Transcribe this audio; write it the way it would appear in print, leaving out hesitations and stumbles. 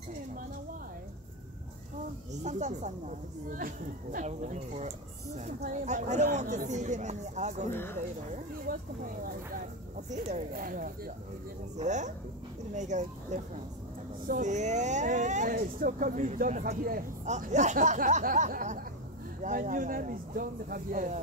Mana, why? Oh, sometimes I'm nice. I was looking for I don't want to see him in the agony later. He was complaining about his back. Oh, see, there you go. Yeah. He did. See? It make a difference. So, Yeah. So call me Don Javier. Yeah. My new name is Don Javier.